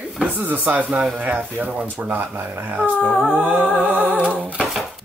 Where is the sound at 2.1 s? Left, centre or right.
Right.